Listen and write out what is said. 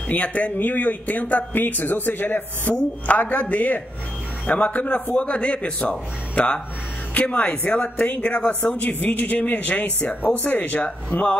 Em até 1080 pixels, ou seja, ela é Full HD. É uma câmera Full HD, pessoal, tá? O que mais? Ela tem gravação de vídeo de emergência, ou seja, uma